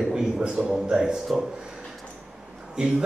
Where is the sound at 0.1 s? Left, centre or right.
Centre.